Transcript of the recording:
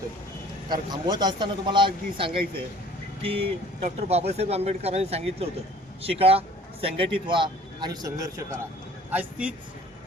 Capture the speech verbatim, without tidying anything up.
कारण थांबवत असताना तुम्हाला अगदी सांगायचं आहे की डॉक्टर बाबासाहेब आंबेडकरांनी सांगितलं होतं, शिका, संघटित व्हा आणि संघर्ष करा. आज तीच.